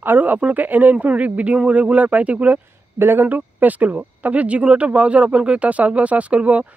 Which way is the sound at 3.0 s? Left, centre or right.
Right.